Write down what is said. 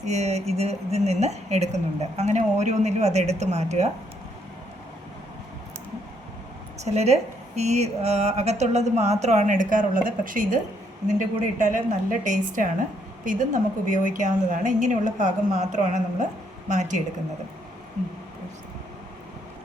ഇതിൽ നിന്ന് എടുക്കുന്നുണ്ട്. അങ്ങനെ ഓരോന്നിലും അതെടുത്ത് മാറ്റുക. ചിലർ ഈ അകത്തുള്ളത് മാത്രമാണ് എടുക്കാറുള്ളത്. പക്ഷേ ഇതിന്റെ കൂടെ ഇട്ടാൽ നല്ല ടേസ്റ്റാണ്. അപ്പോൾ ഇതും നമുക്ക് ഉപയോഗിക്കാവുന്നതാണ്. ഇങ്ങനെയുള്ള ഭാഗം മാത്രമാണ് നമ്മൾ മാറ്റിയെടുക്കുന്നത്.